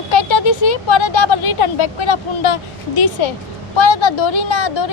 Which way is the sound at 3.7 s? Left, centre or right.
Left.